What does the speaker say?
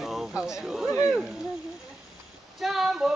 Oh my God. Jambo.